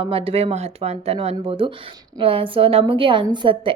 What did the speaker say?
ಮದುವೆ ಮಹತ್ವ ಅಂತಲೂ ಅನ್ಬೋದು. ಸೊ ನಮಗೆ ಅನಿಸತ್ತೆ.